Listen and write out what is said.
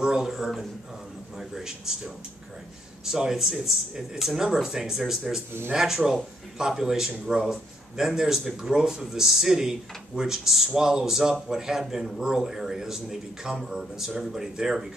Rural to urban migration still occurring. So it's a number of things. There's the natural population growth. Then there's the growth of the city, which swallows up what had been rural areas, and they become urban. So everybody there becomes.